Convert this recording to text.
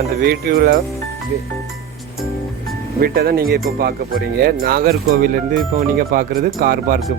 அந்த வீட்டை தான் நீங்கள் இப்போ பார்க்க போகிறீங்க. நாகர்கோவிலேருந்து இப்போ நீங்கள் பார்க்குறது கார் பார்க்கு.